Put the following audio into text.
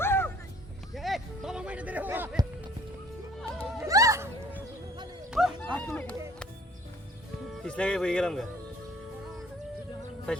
পিছ লাগে বই গেলাম গা।